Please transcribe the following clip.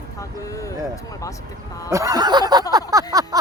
예. 닭은 정말 맛있겠다.